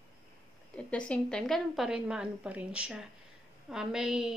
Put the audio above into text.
At the same time, ganun pa rin, maano pa rin siya. May